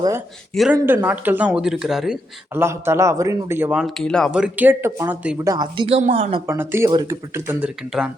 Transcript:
2 நாட்கள் தான் ஓதிருக்கிறாரு. அல்லாஹ் தாலா அவரினுடைய வாழ்க்கையில் அவர் கேட்ட பணத்தை விட அதிகமான பணத்தை அவருக்கு பெற்று தந்திருக்கின்றான்.